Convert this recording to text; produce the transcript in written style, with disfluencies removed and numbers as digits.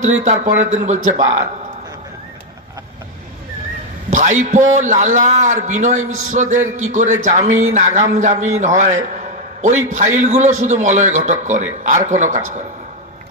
তার পরের দিন বলছে বাদ। ভাইপো লালা আর বিনয় মিশ্রদের কি করে জামিন, আগাম জামিন হয়, ওই ফাইলগুলো শুধু মলয় ঘটক করে, আর কোনো কাজ করে না।